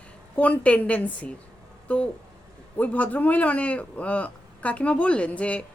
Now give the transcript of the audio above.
কোন টেন্ডেন্সির। তো ওই ভদ্রমহিলা মানে কাকিমা বললেন যে